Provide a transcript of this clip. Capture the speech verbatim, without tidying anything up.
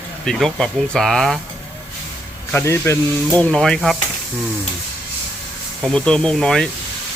ปีกนกปรับองศา คันนี้เป็นโม่งน้อยครับ อืม คอมพิวเตอร์โม่งน้อย